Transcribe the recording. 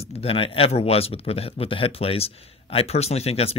Than I ever was with the HeadPlays. I personally think that's